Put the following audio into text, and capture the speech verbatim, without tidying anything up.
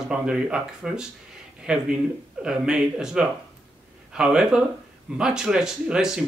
Transboundary aquifers have been uh, made as well. However, much less, less